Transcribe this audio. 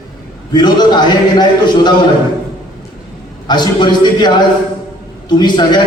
विरोधक आहे की नाही तो शोधावा लागेल. अशी परिस्थिती आज तुम्ही सगळ्या.